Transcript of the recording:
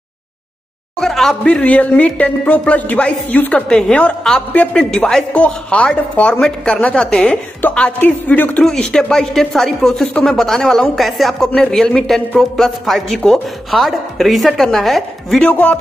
अगर आप भी Realme 10 Pro Plus device use करते हैं और आप भी अपने डिवाइस को हार्ड फॉर्मेट करना चाहते हैं तो आज की इस वीडियो के through step by step सारी प्रोसेस को मैं बताने वाला हूं कैसे आपको अपने Realme 10 Pro Plus 5G को हार्ड रीसेट करना है। वीडियो को आप